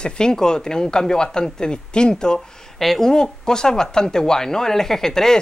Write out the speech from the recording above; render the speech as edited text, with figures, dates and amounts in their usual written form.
S5 tenía un cambio bastante distinto. Hubo cosas bastante guay, ¿no? El LG G3.